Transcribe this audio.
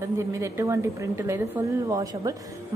దీని మీద ఎటువంటి ప్రింట్ లేదు, ఫుల్ వాషబుల్.